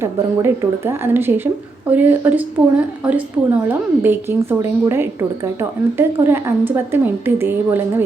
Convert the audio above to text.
സ്ക്രബ്ബറും കൂടെ ഇട്ട് കൊടുക്കുക. അതിനുശേഷം ഒരു സ്പൂണോളം ബേക്കിംഗ് സോഡയും കൂടെ ഇട്ട് കൊടുക്കുക കേട്ടോ. എന്നിട്ട് ഒരു 5-10 മിനിറ്റ് ഇതേപോലെ അങ്ങ്.